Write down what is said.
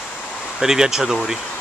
per i viaggiatori.